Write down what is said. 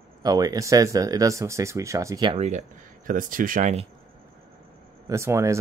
Oh wait, it says that it does say Sweet Shots. You can't read it because it's too shiny. This one is